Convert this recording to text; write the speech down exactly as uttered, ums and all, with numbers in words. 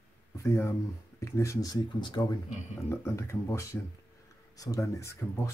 the um, ignition sequence going Mm-hmm. and, and the combustion. So then it's combustion.